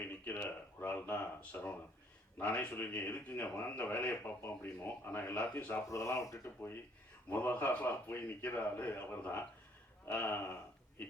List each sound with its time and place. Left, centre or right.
0.1 s a sound: left
2.7 s speech: left
5.9 s speech: left
6.4 s speech: left